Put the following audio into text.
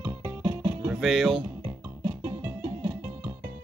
Reveal.